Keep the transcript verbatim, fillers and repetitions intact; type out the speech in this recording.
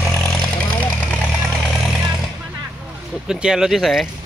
กุญแจรถที่ไหน?